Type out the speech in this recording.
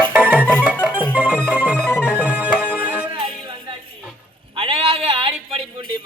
அருகில் வந்தாச்சு. அழகாக ஆடிப்பாடிக்கொண்டு.